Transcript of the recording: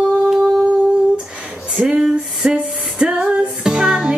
Two sisters.